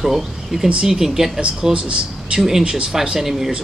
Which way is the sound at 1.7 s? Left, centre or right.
Right.